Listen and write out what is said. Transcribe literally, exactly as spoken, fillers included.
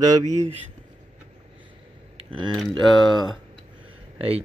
W's and uh, a